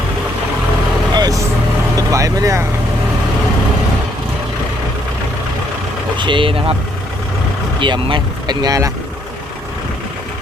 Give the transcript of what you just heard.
เอ้ย ไหวไหมเนี่ย โอเคนะครับ เกี่ยมไหมเป็นไงล่ะ